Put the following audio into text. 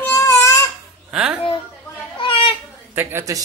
Huh? Take a.